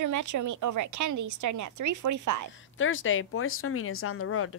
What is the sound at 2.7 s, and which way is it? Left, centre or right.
Speech, left.